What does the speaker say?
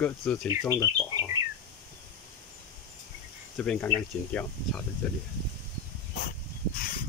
个之前种的薄荷，这边刚刚剪掉，插在这里。